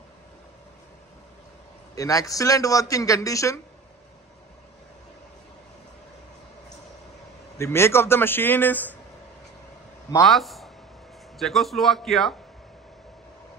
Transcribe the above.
In excellent working condition. The make of the machine is Maas, Czechoslovakia.